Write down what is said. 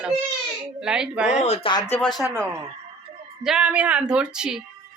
Light বাইরে। ও চার্জে বসানো। যা, আমি হাত ধরছি।